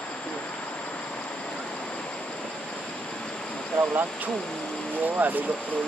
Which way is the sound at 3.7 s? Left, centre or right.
Right.